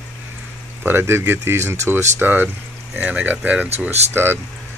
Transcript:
But I did get these into a stud, and I got that into a stud.